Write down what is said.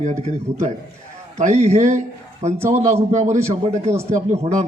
या ठिकाणी होत आहे. ताई, हे 55 लाख रुपयामध्ये 100% रस्ते आपले होणार.